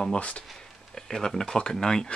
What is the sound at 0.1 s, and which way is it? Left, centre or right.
Speech, left.